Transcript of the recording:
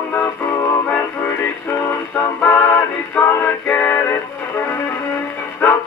The broom, and pretty soon somebody's gonna get it. Don't